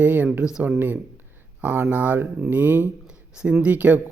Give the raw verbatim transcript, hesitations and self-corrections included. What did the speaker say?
என்று சொன்னேன். ஆனால் நீ சிந்திக்க.